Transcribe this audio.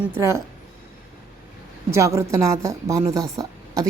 ನಂತರ ಜಾಗೃತನಾದ ಭಾನುದಾಸ.